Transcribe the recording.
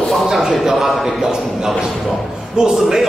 方向去雕它，才可以雕出你要的形状。如果是没有。